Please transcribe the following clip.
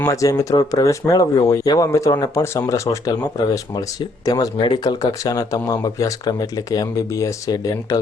એમાં જે મિત્રોએ પ્રવેશ મેળવ્યો હોય એવા મિત્રોને પણ સમરસ હોસ્ટેલમાં પ્રવેશ મળશે. તેમજ મેડિકલ કક્ષાના તમામ અભ્યાસક્રમ એટલે કે એમબીબીએસ છે, ડેન્ટલ.